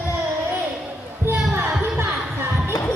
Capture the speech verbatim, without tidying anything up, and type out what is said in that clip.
เลยเพื่อว่าพี่บาทค่ะนี่คือ